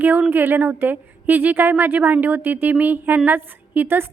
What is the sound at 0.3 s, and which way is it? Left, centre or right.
A woman's voice, right.